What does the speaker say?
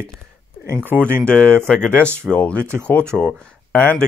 Including the Fagradalsfjall, Litli Hrutur, and the